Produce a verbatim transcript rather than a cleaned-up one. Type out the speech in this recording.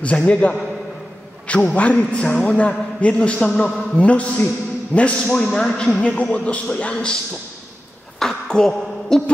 Za njega čuvarica, ona jednostavno nosi na svoj način njegovo dostojanstvo. Ako